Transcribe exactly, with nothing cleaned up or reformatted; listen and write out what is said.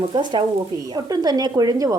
നമുക്ക് stove off ചെയ്യാം. ഒട്ടും തന്നെ കുഴഞ്ഞു.